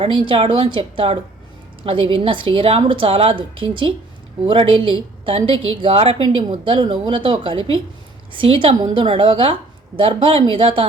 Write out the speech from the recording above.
మరణించాడు అని చెప్తాడు. అది విన్న శ్రీరాముడు చాలా దుఃఖించి ఊరడిల్లి తండ్రికి గారపిండి ముద్దలు నువ్వులతో కలిపి సీత ముందు నడవగా దర్భల మీద తన